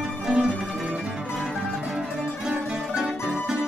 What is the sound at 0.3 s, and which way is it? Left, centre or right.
Music, centre.